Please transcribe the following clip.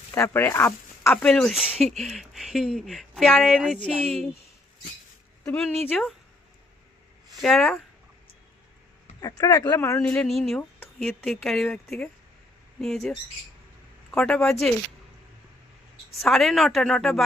তারপরে আপেল বলছি, পেয়ারা এনেছি, তুমিও নিয়ে যেও পেয়ারা। একটা রাখলাম, আরও নিলে নিয়ে নিও, তো ইয়ের থেকে ক্যারি ব্যাগ থেকে নিয়ে যেও। কটা বাজে? 9:30, 9টা।